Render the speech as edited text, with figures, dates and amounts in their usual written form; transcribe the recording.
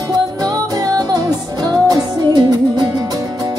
Cuando me amas así.